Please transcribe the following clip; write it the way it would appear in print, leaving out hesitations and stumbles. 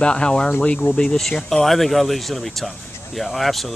About how our league will be this year? Oh, I think our league's going to be tough. Yeah, absolutely.